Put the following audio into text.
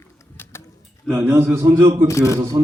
네, 안녕하세요. 선재업구 티어에서.